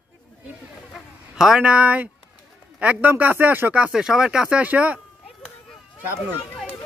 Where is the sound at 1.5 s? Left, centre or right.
Centre.